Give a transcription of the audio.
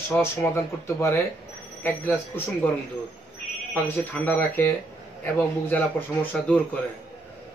সহজ সমাধান করতে পারে এক গ্লাস কুসুম গরম দুধ। পাকস্থলী ঠান্ডা রাখে এবং বুক জ্বালা সমস্যা দূর করে।